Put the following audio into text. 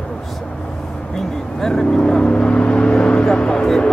Rossa. Quindi RPK e